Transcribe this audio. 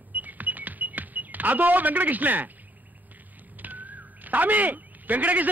அதோ வெங்கடகிருஷ்ணன். சாமி, வெங்கடகிருஷ்ணன்.